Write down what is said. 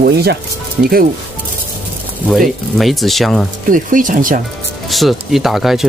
闻一下，你可以闻梅子香啊，对，非常香。是一打开就。